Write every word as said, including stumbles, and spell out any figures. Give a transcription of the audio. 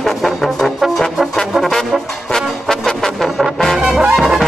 (no speech)